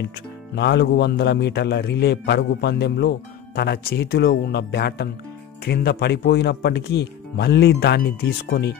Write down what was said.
400 మీటర్ల రిలే పరుగు పందెంలో తన చేతిలో ఉన్న బ్యాటన్ క్రింద పడిపోయినప్పటికీ మళ్ళీ దాన్ని తీసుకొని.